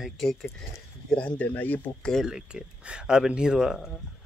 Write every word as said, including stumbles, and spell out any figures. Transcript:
Qué, qué grande Nayib Bukele que ha venido a,